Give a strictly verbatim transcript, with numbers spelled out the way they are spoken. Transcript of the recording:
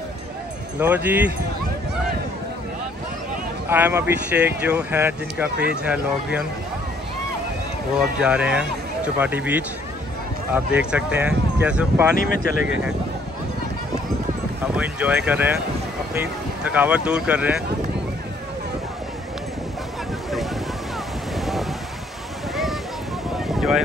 Low ji, I am अभिषेक जो है, जिनका पेज है लॉगियन, वो अब जा रहे हैं चौपाटी बीच। आप देख सकते हैं कैसे वो पानी में चले गए हैं। अब वो इंजॉय कर रहे हैं, अपनी थकावट दूर कर रहे हैं। इंजॉय।